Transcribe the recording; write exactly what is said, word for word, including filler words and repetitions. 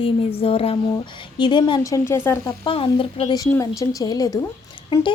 మిజోరాము ఇదే మెన్షన్ చేశారు తప్ప ఆంధ్రప్రదేశ్ని మెన్షన్ చేయలేదు. అంటే.